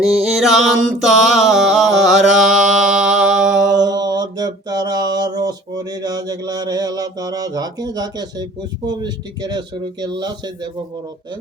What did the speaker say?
নিরন্তর। দেবতারা রসপরীরা যেগুলা রেলা তারা ঝাঁকে ঝাঁকে সেই পুষ্প বৃষ্টি কেড়ে শুরু কেল্লা সেই দেবব্রতে।